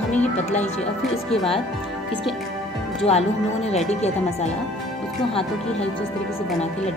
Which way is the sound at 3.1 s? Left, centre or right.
Left.